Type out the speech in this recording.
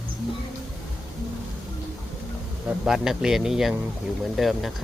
รถบัสนักเรียนนี้ยังอยู่เหมือนเดิมนะค